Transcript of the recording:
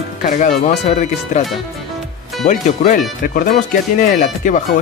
Cargado, vamos a ver de qué se trata. Voltio Cruel. Recordemos que ya tiene el ataque bajo.